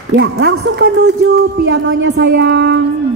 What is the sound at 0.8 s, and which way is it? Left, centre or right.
A woman's voice, right.